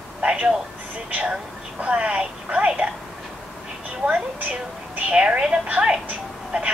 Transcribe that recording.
把肉撕成一块一块的。He wanted to tear it apart. 把它。